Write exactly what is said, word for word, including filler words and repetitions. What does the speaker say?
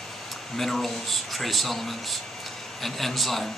Minerals, trace elements, and enzyme.